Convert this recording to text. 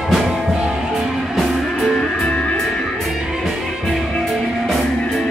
(no speech)